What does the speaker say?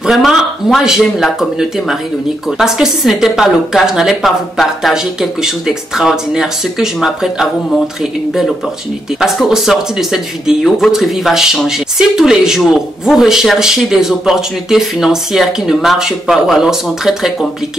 Vraiment, moi j'aime la communauté Marie Nicole parce que si ce n'était pas le cas, je n'allais pas vous partager quelque chose d'extraordinaire, ce que je m'apprête à vous montrer, une belle opportunité. Parce qu'au sortir de cette vidéo, votre vie va changer. Si tous les jours, vous recherchez des opportunités financières qui ne marchent pas ou alors sont très très compliquées,